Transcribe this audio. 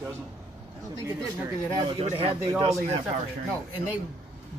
Doesn't. I don't think it did, no, because it would have had all the stuff in it. No, and they.